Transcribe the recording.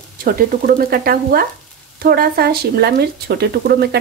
छोटे टुकड़ों में कटा हुआ, थोड़ा सा शिमला मिर्च छोटे टुकड़ों में।